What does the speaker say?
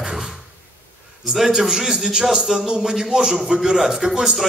Знаете, в жизни часто, мы не можем выбирать, в какой стране.